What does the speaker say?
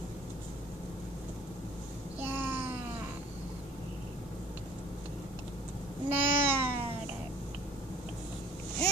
Yeah. No.